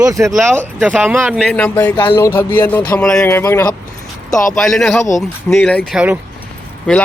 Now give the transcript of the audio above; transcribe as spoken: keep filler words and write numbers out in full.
รถเสร็จแล้วจะสามารถแนะนำไปการลงทะเบียนต้องทำอะไรยังไงบ้างนะครับ ต่อไปเลยนะครับผมนี่แหละอีกแถวหนึง เวลา